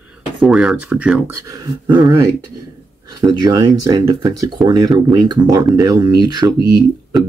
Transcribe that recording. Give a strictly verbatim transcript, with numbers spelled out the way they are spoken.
Four yards for Jelks. All right. The Giants and defensive coordinator Wink Martindale mutually